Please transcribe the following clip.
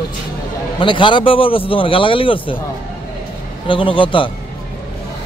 মানে খারাপ ব্যবহার করছে, তোমার গালাগালি করছে, এটা কোনো কথা?